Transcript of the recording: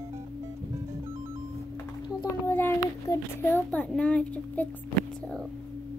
Hold on, was that a good tilt, but now I have to fix the tilt.